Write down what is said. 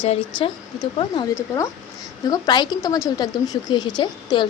যার ইচ্ছা দিতে পারো, নাও দিতে পারো। দেখো প্রায় কিন্তু আমার ঝোলটা একদম শুকিয়ে এসেছে, তেল।